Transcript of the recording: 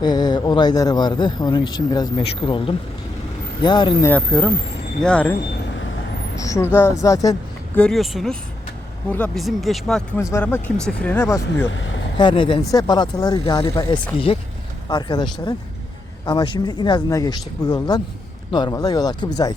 Olayları vardı. Onun için biraz meşgul oldum. Yarın ne yapıyorum? Yarın şurada zaten görüyorsunuz. Burada bizim geçme hakkımız var ama kimse frene basmıyor. Her nedense balataları galiba eskiyecek arkadaşların. Ama şimdi inadına geçtik bu yoldan. Normalde yol hakkı bize ait.